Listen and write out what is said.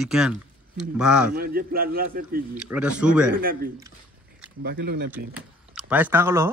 Chicken, ଭାତ। ଏଟା soup ହେ। ବାକି ଲୋକ ନାଇଁ ପିଇ। ପାଏସ୍ କାଁ କଲ ହୋ?